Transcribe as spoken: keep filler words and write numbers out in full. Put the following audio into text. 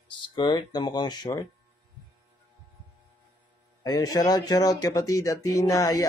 Skirt na mukhang short. Ayun, shoutout, shoutout kapatid Atina. Ay,